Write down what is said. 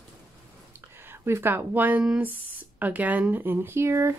We've got ones again in here.